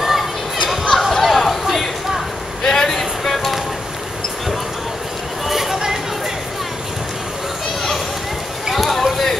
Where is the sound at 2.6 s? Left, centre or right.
Centre.